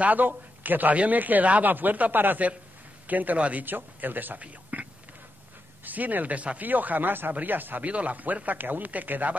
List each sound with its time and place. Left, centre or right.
0.0 s a man's voice: right
3.6 s a man's voice: right
5.9 s a man's voice: right
7.8 s a man's voice: right